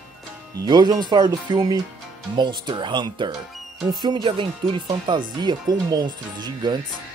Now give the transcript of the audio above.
E hoje vamos falar do filme Monster Hunter, um filme de aventura e fantasia com monstros gigantes.